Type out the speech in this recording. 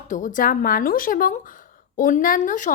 যা মানুষ এবং অন্যান্য।